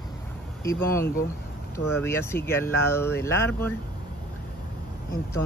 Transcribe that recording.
Y Bongo todavía sigue al lado del árbol. Entonces.